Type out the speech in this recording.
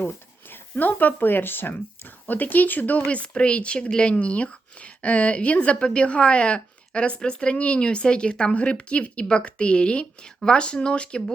Ну, по-перше, отакий чудовий спрейчик для ніг. Він запобігає распространению всяких там грибків і бактерій. Ваші ножки.